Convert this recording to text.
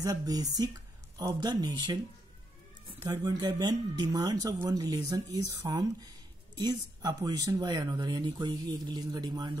A basic of the nation. Third point क्या है, when demands of one religion is formed is opposition by another, यानी कोई एक religion का demand.